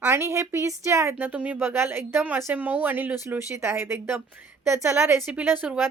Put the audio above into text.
आणि हे पीस जे आहेत ना, तुम्ही बघाल एकदम असे मऊ आणि लुसलुशीत आहेत एकदम. तर चला रेसिपीला सुरुवात.